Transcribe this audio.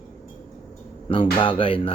Ng bagay na.